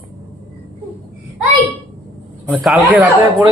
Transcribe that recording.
মানে কালকে রাতে করে।